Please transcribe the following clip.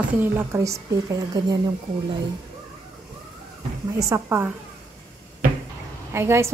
Kasi nila crispy, kaya ganyan yung kulay. May isa pa. Hi guys.